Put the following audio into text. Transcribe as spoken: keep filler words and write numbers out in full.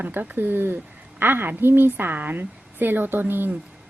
ก็คือ อาหารที่มีสารเซโรโทนิน